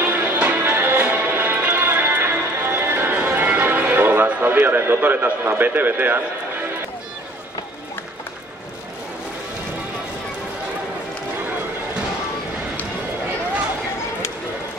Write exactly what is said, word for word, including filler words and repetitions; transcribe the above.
Hor da zaldiaren dotoretasuna bete-betean.